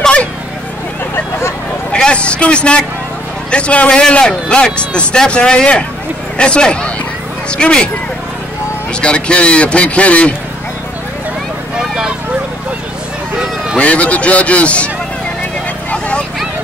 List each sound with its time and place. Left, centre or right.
0.0 s vehicle: left
1.9 s a man's voice: centre
9.0 s a man's voice: centre
13.7 s a man's voice: left